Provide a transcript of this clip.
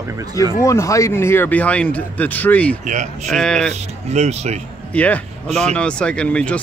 You've one hiding here behind the tree. Yeah, she's Lucy. Yeah, hold on now a second. We just